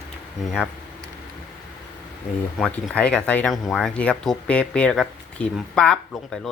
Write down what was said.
นี่ครับ นี่หัวกินไคก็ใส่ทั้งหัวจั่งซี้ครับ ทุบเป๊ะๆ แล้วก็ถิ่มปั๊บลงไปโลด